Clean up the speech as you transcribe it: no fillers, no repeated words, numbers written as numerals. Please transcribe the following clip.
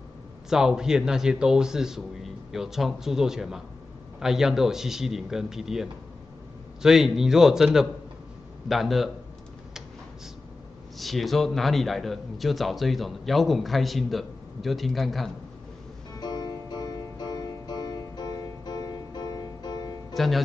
照片那些都是属于有著作权嘛，啊，一样都有CC0跟 PDM，所以你如果真的懒得写说哪里来的，你就找这一种摇滚开心的，你就听看看。这样了。